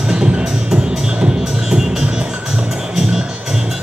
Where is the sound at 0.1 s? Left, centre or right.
Centre.